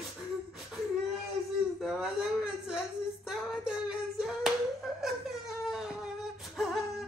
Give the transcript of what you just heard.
Sista, pa ta fè sa, sista, pa ta fè sa.